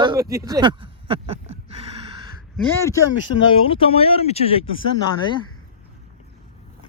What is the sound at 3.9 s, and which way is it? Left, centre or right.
Speech, centre.